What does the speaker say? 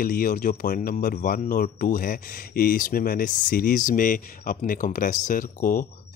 लिए। और जो पॉइंट नंबर 1 और 2 है, इसमें मैंने सीरीज़ में अपने कंप्रेसर को।